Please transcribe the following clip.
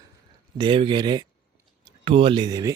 ದೇವಗೆರೆ 2 ಅಲ್ಲಿದ್ದೀವಿ.